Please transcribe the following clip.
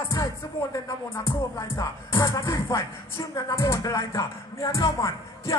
Night, Simone then I'm on a chrome lighter. That's a big fight. Chimney and I'm on the lighter. Me and no man.